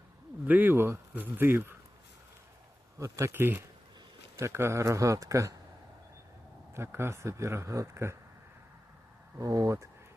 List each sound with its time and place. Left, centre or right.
0.4 s speech: right
3.0 s speech: right
6.7 s speech: right
9.4 s speech: right